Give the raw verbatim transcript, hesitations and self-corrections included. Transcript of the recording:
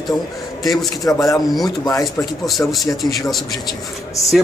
Então, temos que trabalhar muito mais para que possamos sim atingir nosso objetivo. Se